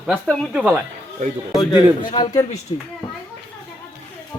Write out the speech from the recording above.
রাস্তার মধ্যে ফেলায়। কালকের বৃষ্টি।